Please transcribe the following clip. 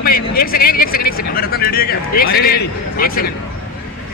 एक सेकंड, एक सेकंड, एक सेकंड, एक सेकंड, एक सेकंड।